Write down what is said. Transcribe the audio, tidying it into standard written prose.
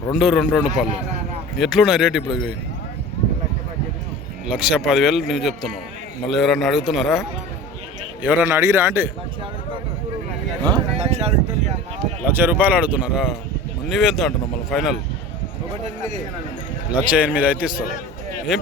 రెండు రెండు రెండు పళ్ళు. ఎట్లున్నాయి రేట్ ఇప్పుడు ఇవి? 1,10,000 నువ్వు చెప్తున్నావు. మళ్ళీ ఎవరన్నా అడుగుతున్నారా? ఎవరన్నా అడిగిరా అంటే? ఆ? 1,00,000 రూపాయలు అడుగుతున్నారా? మరి నువ్వెంత అంటున్నావు మళ్ళీ ఫైనల్? 1,08,000 అయితే ఇస్తావు. ఏం?